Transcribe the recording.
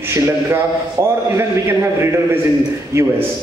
Sri Lanka, or even we can have Readerbase in US.